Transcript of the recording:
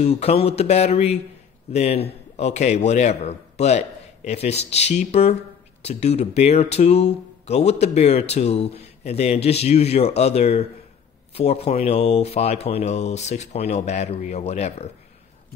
Come with the battery, then okay, whatever. But if it's cheaper to do the bare tool, go with the bare tool and then just use your other 4.0, 5.0, 6.0 battery or whatever.